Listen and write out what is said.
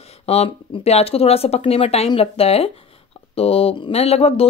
प्याज को थोड़ा सा पकने में टाइम लगता है, तो मैंने लगभग 2